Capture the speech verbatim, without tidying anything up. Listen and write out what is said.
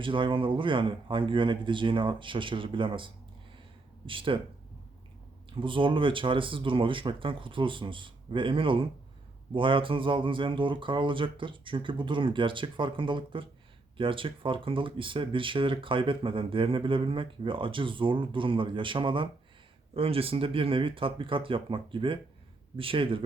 Evcil hayvanlar olur ya hani, hangi yöne gideceğini şaşırır, bilemez. İşte bu zorlu ve çaresiz duruma düşmekten kurtulursunuz. Ve emin olun, bu hayatınızda aldığınız en doğru karar olacaktır. Çünkü bu durum gerçek farkındalıktır. Gerçek farkındalık ise bir şeyleri kaybetmeden değerini bilebilmek ve acı zorlu durumları yaşamadan öncesinde bir nevi tatbikat yapmak gibi bir şeydir.